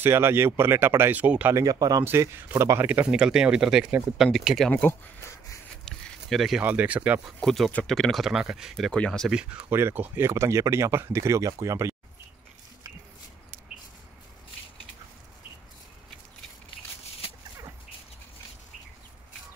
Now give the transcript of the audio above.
वाला ये ऊपर लेटा पड़ा है, इसको उठा लेंगे आप आराम से। थोड़ा बाहर की तरफ निकलते हैं और इधर देखते हैं कोई पतंग दिखे क्या हमको। ये देखिए हाल देख सकते हो आप, खुद सोच सकते हो कितने खतरनाक है। ये देखो यहाँ से भी, और ये देखो एक पतंग ये पड़ी यहाँ पर, दिख रही होगी आपको यहाँ पर।